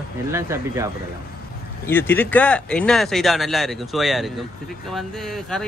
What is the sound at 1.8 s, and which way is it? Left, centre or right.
Speech, centre.